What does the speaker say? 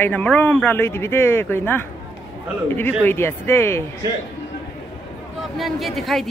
Aina morom pra loi dibi de koina. Etu bi koi di ase de. To apni khan ke dikhai di.